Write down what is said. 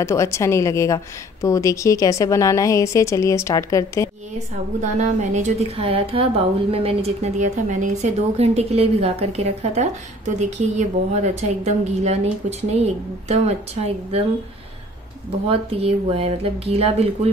तो अच्छा नहीं लगेगा। तो देखिए कैसे बनाना है इसे, चलिए स्टार्ट करते हैं। ये साबूदाना मैंने जो दिखाया था बाउल में मैंने जितना दिया था, मैंने इसे 2 घंटे के लिए भिगा करके रखा था। तो देखिए ये बहुत अच्छा, एकदम गीला नहीं, कुछ नहीं, एकदम अच्छा, एकदम बहुत ये हुआ है, मतलब गीला बिल्कुल।